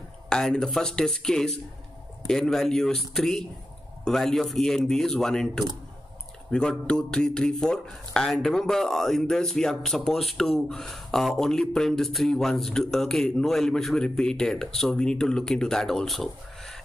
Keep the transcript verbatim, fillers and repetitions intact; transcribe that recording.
And in the first test case, n value is three, value of A and B is one and two. We got two, three, three, four. And remember, uh, in this we are supposed to uh, only print these three ones. Okay, no element should be repeated, so we need to look into that also.